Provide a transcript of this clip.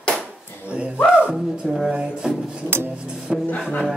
Left foot, right foot, left foot, right.